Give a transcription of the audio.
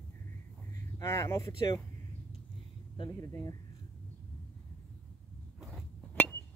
Alright, I'm 0 for 2. Let me hit a dinger.